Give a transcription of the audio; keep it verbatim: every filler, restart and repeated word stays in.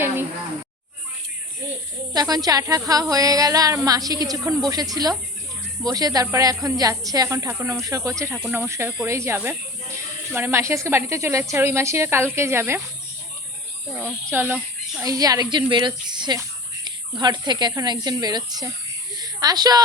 তো এখন চাটা খাওয়া হয়ে গেল, আর মাসি কিছুক্ষণ বসেছিল, বসে তারপরে এখন যাচ্ছে, এখন ঠাকুর নমস্কার করছে, ঠাকুর নমস্কার করেই যাবে। মানে মাসি আজকে বাড়িতে চলে যাচ্ছে, আর ওই মাসিরা কালকে যাবে। তো চলো, এই যে আরেকজন বেরোচ্ছে ঘর থেকে, এখন একজন বেরোচ্ছে, আসো।